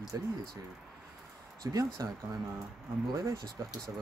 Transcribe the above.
Italie. Et c'est bien, c'est quand même un beau réveil. J'espère que ça va.